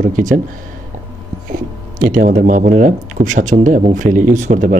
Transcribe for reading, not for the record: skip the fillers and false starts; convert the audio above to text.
Kitchen. এটি আমাদের মা বোনেরা খুব স্বাচ্ছন্দ্যে এবং ফ্রিলি ইউজ করতে পারবে।